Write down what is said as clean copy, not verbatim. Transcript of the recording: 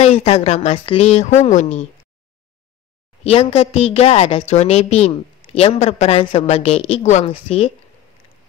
Instagram asli Honguni. Yang ketiga ada Chone Bin yang berperan sebagai Lee Guangxi.